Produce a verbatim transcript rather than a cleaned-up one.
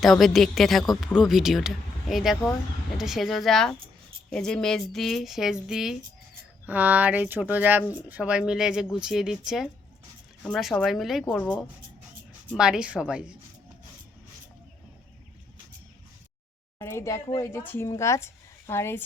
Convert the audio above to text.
তবে দেখতে থাকো পুরো ভিডিওটা। এই দেখো, এটা সেজো যা, এই যে মেজদি, সেজদি আর এই ছোটো যা সবাই মিলে এই যে গুছিয়ে দিচ্ছে। আমরা সবাই মিলেই করব, বাড়ির সবাই। আর এই দেখো, এই যে ছিম গাছ, আর এই।